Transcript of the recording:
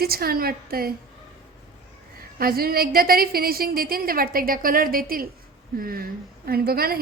किती छान वाटतंय. अजून एकदा तरी फिनिशिंग देतील ते वाटतं, एकदा कलर देतील. आणि बघा ना.